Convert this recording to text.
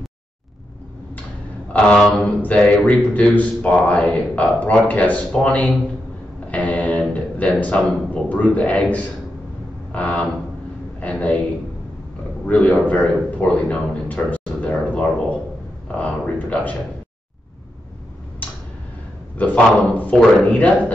They reproduce by broadcast spawning, and then some will brood the eggs, and they really are very poorly known in terms of their larval reproduction. The phylum Phoronida,